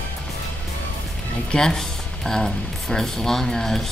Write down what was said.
I guess for as long as